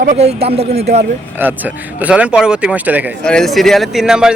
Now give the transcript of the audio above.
আবার দাম দর করে নিতে পারবে। আচ্ছা, তো চলেন পরবর্তী মহিষটা দেখাই। স্যার, এই সিরিয়ালের 3 নাম্বার।